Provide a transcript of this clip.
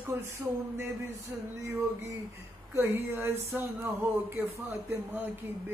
कुलसूम ने भी सुन ली होगी, कहीं ऐसा न हो कि फातिमा की।